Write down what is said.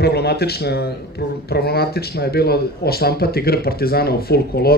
Problematično je bilo oštampati grb Partizana u full color.